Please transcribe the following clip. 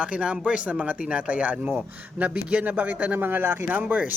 Lucky numbers na mga tinatayaan mo. Nabigyan na ba kita ng mga lucky numbers?